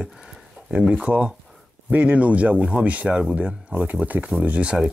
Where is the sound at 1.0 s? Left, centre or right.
Right.